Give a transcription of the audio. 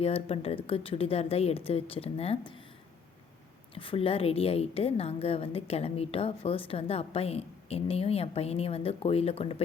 Wear பண்ணுறதுக்கு சுடிதார் தான் எடுத்து வச்சுருந்தேன். ஃபுல்லாக ரெடி ஆகிட்டு நாங்கள் வந்து கிளம்பிட்டோம். ஃபர்ஸ்ட் வந்து அப்பா என்னையும் என் பையனையும் வந்து கோயிலில் கொண்டு போய்.